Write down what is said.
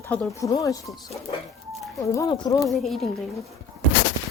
다 널 부러워할 수도 있어. 얼마나 부러운 일인데 이거.